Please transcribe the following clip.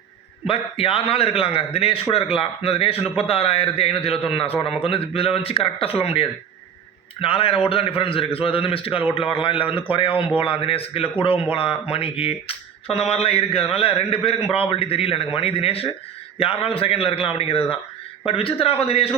But யாருனாலும் இருக்கலாங்க, தினேஷ் கூட இருக்கலாம். இந்த தினேஷ் 36,571 தான். ஸோ நமக்கு வந்து இதில் வச்சு கரெக்டாக சொல்ல முடியாது. 4000 ஓட்டு தான் டிஃப்ரென்ஸ் இருக்குது. ஸோ அது வந்து மிஸ்டு கால் ஓட்டில் வரலாம், இல்லை வந்து குறையாவும் போகலாம் தினேஷுக்கு, இல்லை கூடவும் போகலாம் மணிக்கு. ஸோ அந்த மாதிரிலாம் இருக்குது. அதனால் ரெண்டு பேருக்கும் ப்ராபபிலிட்டி தெரியல எனக்கு. மணி, தினேஷ் யாருனாலும் செகண்டில் இருக்கலாம் அப்படிங்கிறது தான். பட் விசித்ராக்கும் தினேஷுக்கும்.